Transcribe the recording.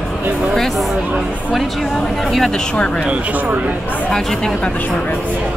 Chris, what did you have again? You had the short ribs. Yeah, the short ribs. How'd you think about the short ribs?